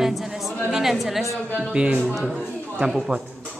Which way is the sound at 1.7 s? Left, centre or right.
Right.